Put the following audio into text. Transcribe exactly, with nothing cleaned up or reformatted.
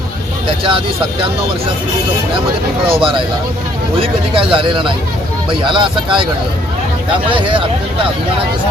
त्याच्या आधी सत्त्याण्णव वर्षापूर्वी जो पुण्यामध्ये पुतळा उभा राहिला, तोही कधी काय झालेला नाही. मग याला असं काय घडलं? त्यामुळे हे अत्यंत अभिमानाची.